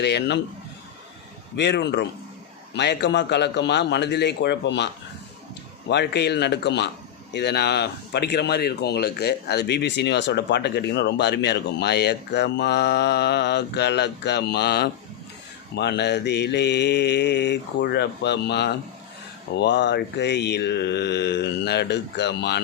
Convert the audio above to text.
எண்ணம் வேரூன்றும். மயக்கமா கலக்கமா, மனதிலே குழப்பமா, வாழ்க்கையில் நடுக்கமா. இதை நான் படிக்கிற மாதிரி இருக்கும் உங்களுக்கு. அது பிபி சீனிவாசோட பாட்டை கேட்டிங்கன்னா ரொம்ப அருமையாக இருக்கும். மயக்கமா கலக்கமா, மனதிலே குழப்பமா, வாழ்க்கையில் நடுக்கமா.